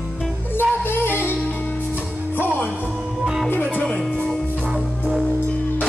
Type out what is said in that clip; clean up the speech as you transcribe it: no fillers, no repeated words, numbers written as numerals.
Nothing. Horns, give it to me.